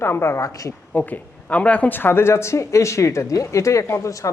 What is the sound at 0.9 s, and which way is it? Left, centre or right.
Speech, left.